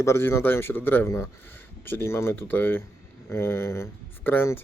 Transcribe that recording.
Bardziej nadają się do drewna, czyli mamy tutaj wkręt.